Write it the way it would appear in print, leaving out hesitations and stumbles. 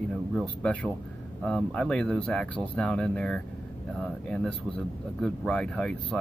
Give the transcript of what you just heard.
real special. I lay those axles down in there, and this was a good ride height, so.